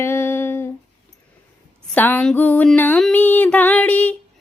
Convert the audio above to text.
सांगून मी धाडी.